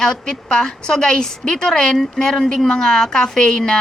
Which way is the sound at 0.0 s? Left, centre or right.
Centre.